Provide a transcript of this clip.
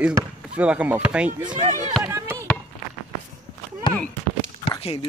I feel like I'm a faint. You know what I mean? Come on. I can't do.